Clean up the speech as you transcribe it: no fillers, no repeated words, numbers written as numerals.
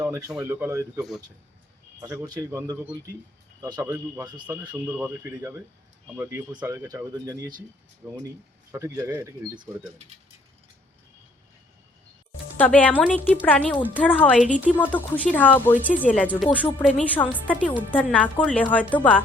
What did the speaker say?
অনেক সময় লোকালয়ে ঢুকে পড়ছে। আশা করছি এই গন্ধগোকুলটি তার স্বাভাবিক বাসস্থানে সুন্দরভাবে ফিরে যাবে। আমরা ডিএফও স্যারের কাছে আবেদন জানিয়েছি এবং উনি সঠিক জায়গায় এটাকে রিলিজ করে দেবেন। তবে এমন একটি প্রাণী উদ্ধার হওয়ায় রীতিমতো খুশির হাওয়া বইছে জেলা জুড়ে। পশুপ্রেমী সংস্থাটি উদ্ধার না করলে হয়তোবা